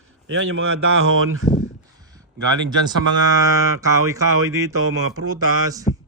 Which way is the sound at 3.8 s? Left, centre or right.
Centre.